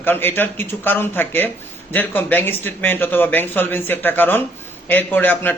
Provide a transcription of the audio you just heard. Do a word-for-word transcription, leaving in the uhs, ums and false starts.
কারণ এটার কিছু কারণ থাকে, যেরকম ব্যাংক স্টেটমেন্ট অথবা ব্যাংক সলভেন্সি একটা কারণ, এরপরে আপনার।